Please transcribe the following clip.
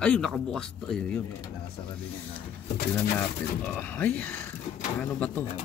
Ay, nakabukas to. Ayun, yun. Nakasara din yan. Tingnan natin. Ay, ano ba to?